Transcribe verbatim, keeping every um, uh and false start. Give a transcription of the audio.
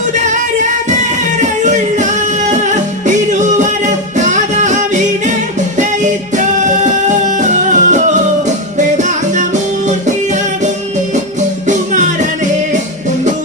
ഉദരമേറെയുള്ള തിരുവര ദാതാവിനെ ജയിച്ചോ വേദാന്തമൂർത്തിയാകും കുമാരനെ.